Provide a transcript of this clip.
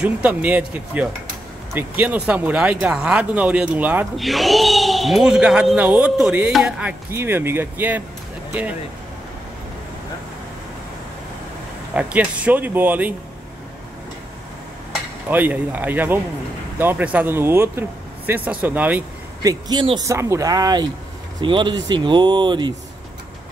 Junta médica aqui, ó. Pequeno samurai agarrado na orelha de um lado, muso agarrado na outra orelha. Aqui, meu amigo, aqui é show de bola, hein? Olha aí, aí já vamos dar uma apressada no outro. Sensacional, hein? Pequeno samurai, senhoras e senhores.